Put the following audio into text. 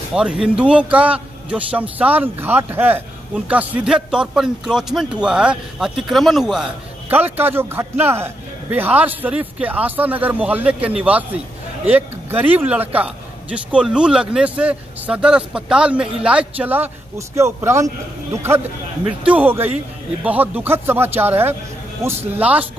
और हिंदुओं का जो शमशान घाट है उनका सीधे तौर पर इंक्रोचमेंट हुआ है, अतिक्रमण हुआ है। कल का जो घटना है, बिहार शरीफ के आशानगर मोहल्ले के निवासी एक गरीब लड़का जिसको लू लगने से सदर अस्पताल में इलाज चला, उसके उपरांत दुखद मृत्यु हो गई। ये बहुत दुखद समाचार है। उस लाश को।